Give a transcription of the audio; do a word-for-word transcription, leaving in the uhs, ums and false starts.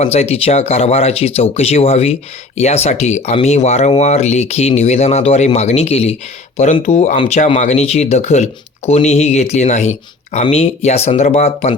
पंचायतीच्या कारभाराची चौकशी व्हावी यासाठी आम्ही वारंवार लेखी निवेदनाद्वारे मागणी केली, परंतु आमच्या मागणीची दखल कोणीही घेतली नाही. आम्ही या संदर्भात पं.